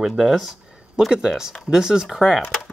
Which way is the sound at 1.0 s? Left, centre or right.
Centre.